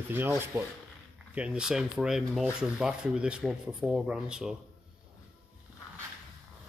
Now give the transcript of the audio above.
Anything else, but getting the same frame, motor and battery with this one for 4 grand, so.